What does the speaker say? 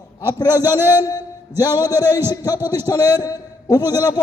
আপনারা জানেন যে আমাদের এই শিক্ষা প্রতিষ্ঠানের উপজেলা।